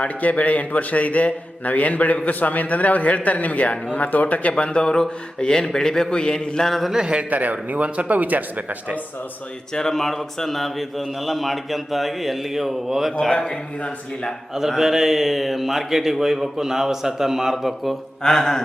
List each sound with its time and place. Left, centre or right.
0.2 s a man's voice: left
4.5 s speech: left
4.8 s a man's voice: centre
6.7 s a man's voice: centre
6.9 s a man's voice: centre
7.3 s speech: right
9.7 s a man's voice: centre
13.3 s speech: left
14.8 s a man's voice: centre
18.2 s a man's voice: centre